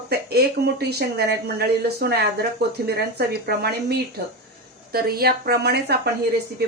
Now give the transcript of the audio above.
फक्त एक मुठी शेंगदाणे आहेत मंडळी, लसूण आहे, अद्रक, कोथिंबीर आणि चवीप्रमाणे मीठ. तर याप्रमाणेच आपण ही रेसिपी.